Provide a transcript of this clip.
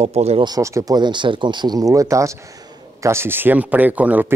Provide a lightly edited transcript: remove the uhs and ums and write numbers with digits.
Poderosos que pueden ser con sus muletas, casi siempre con el